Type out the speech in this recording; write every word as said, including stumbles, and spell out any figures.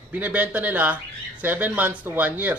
Binebenta nila seven months to one year.